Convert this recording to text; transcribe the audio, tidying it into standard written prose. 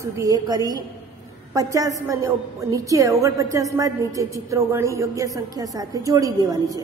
સુધી એ કરી. 50માં નીચે, 49માં જ નીચે ચિત્રો ગણી યોગ્ય સંખ્યા સાથે જોડી દેવાની છે.